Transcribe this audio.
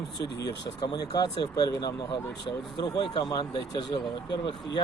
Чуть гірше. С коммуникацией в первой намного лучше. Вот с другой командой тяжело. Во-первых, я